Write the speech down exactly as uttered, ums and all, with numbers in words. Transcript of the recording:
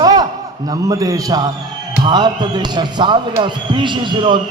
ನಮ್ಮ ದೇಶ, ಭಾರತ ದೇಶ. ಸಾವಿರ ಸ್ಪೀಶೀಸ್ ಇರೋ.